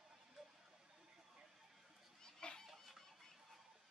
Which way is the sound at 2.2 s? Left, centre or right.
Left.